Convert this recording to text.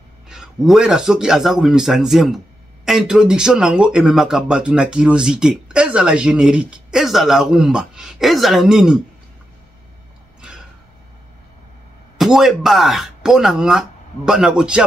Wera soki aza kobimisa nzembo, introduction nango ememaka bato na curiosité, ezala générique, ezala rumba, ezala nini. Point barre. Mpo na nga nakotia.